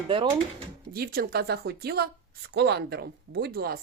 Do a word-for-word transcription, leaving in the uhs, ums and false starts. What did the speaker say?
Дівчинка захотіла з коландером. Будь ласка.